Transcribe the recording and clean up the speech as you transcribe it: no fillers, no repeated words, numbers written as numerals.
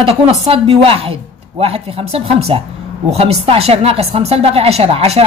تكون الصاد بواحد، 1 في 5 ب5، و15 ناقص 5 الباقي 10، 10.